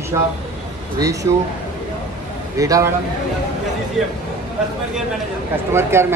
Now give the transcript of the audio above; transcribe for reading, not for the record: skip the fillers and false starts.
Rishu, Rita madam, Customer care manager. Customer care.